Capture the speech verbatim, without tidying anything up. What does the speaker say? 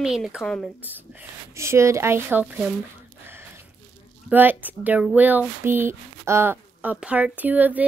Me in the comments. Should I help him? But there will be a, a part two of this.